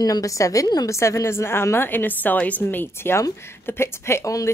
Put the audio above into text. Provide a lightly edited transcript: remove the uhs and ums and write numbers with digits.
Number 7. Number 7 is an Irma in a size medium. The pit to pit on this